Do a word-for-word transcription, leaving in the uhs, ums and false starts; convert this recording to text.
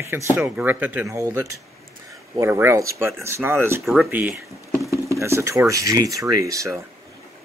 I can still grip it and hold it, whatever else, but it's not as grippy as the Taurus G three, so.